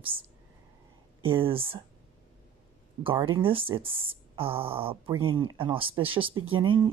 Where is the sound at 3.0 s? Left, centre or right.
Right.